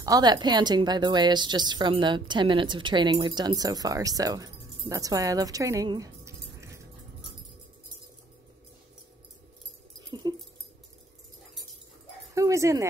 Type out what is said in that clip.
All that panting, by the way, is just from the 10 minutes of training we've done so far, so that's why I love training. Who was in there?